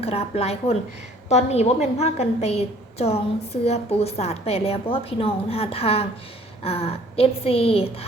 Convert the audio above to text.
คลับหลายคน ตอนนี้ว่าเป็นพากันไปจองเสื้อปูสาดไปแล้วเพราะว่าพี่น้องนะคะทางFC